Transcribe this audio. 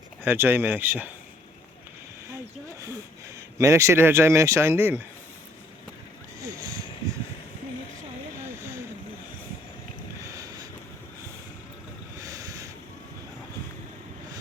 Hercai Menekşe. Hercai. Menekşe ile Hercai Menekşe aynı değil mi? Menekşe ayrı, Hercai.